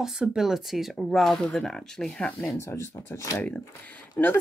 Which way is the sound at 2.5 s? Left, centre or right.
Left.